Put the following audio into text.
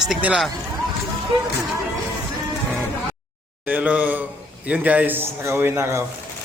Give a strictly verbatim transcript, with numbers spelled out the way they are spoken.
Stick nila. Hmm. Hello, yun guys, nakauwi na ako.